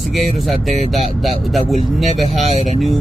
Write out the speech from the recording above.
Investigators out there that will never hire a new